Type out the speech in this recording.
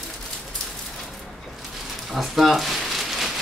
Asta.